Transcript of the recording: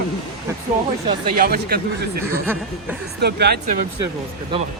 У цього зараз заявочка дуже серйозна. 105 — це вообще жорстко. Давай.